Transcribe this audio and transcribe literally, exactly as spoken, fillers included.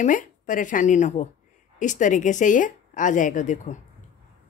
में परेशानी ना हो। इस तरीके से ये आ जाएगा। देखो।